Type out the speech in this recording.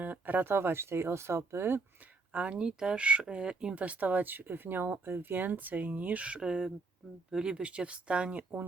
ratować tej osoby, ani też inwestować w nią więcej, niż bylibyście w stanie.